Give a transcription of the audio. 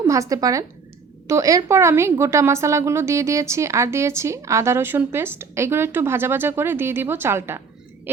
ভাজতে পারেন। তো এরপর আমি গোটা মশলাগুলো দিয়ে দিয়েছি আর দিয়েছি আদা রসুন পেস্ট। এগুলো একটু ভাজা ভাজা করে দিয়ে দিব চালটা।